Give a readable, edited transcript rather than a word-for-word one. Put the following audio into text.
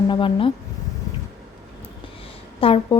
বান্না। তারপর।